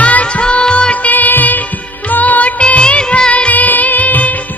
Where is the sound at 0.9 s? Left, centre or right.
Left.